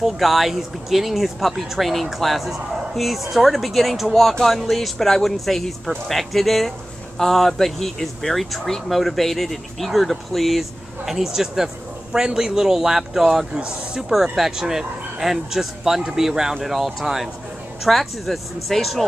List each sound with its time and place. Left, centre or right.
0.0 s speech: centre
14.1 s speech: centre